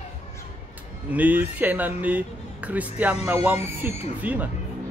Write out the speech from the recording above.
Ny fiainan'ny kristianina ho amin'ny fitoviana.